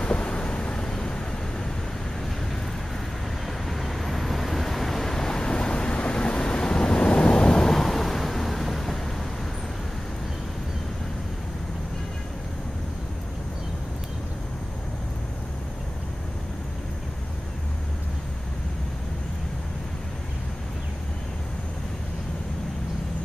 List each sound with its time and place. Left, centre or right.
0.0 s vehicle: left
3.4 s vehicle: centre; by 7.7 s left
7.7 s a sound: centre